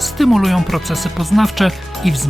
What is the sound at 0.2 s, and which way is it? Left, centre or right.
Speech, centre.